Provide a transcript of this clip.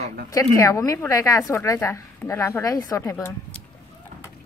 เข็ดแข้วบ่มีผู้ใดกล้าซดเลยจ้ะ เดี๋ยวหลานพอได้ซดให้เบิ่ง